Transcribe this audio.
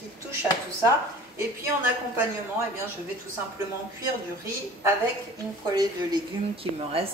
Petite touche à tout ça. Et puis en accompagnement, eh bien, je vais tout simplement cuire du riz avec une poêlée de légumes qui me reste.